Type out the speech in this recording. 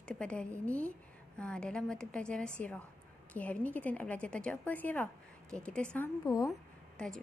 Kita pada hari ini dalam mata pelajaran sirah. Okey, hari ini kita nak belajar tajuk apa sirah? Okey, kita sambung tajuk.